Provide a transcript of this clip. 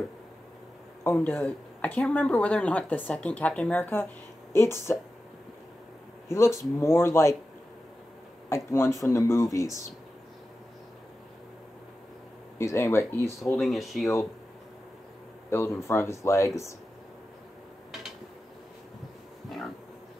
Oh, and I can't remember whether or not the second Captain America, he looks more like the ones from the movies. Anyway, he's holding his shield held in front of his legs. Hang on.